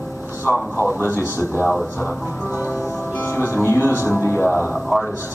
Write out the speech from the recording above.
A song called Lizzie Siddal. She was a muse in the artist.